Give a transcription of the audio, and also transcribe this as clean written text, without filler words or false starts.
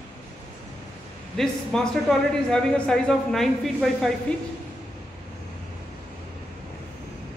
This master toilet is having a size of 9 feet by 5 feet.